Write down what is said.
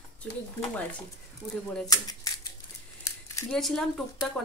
চোখে ঘুম আছে, উঠে পড়েছে। গিয়েছিলাম টুকটাক।